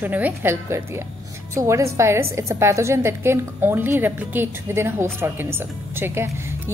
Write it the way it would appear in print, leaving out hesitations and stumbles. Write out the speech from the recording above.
होने में हेल्प करती है। So what is virus? It's a pathogen that can only replicate within a host organism, ठीक है।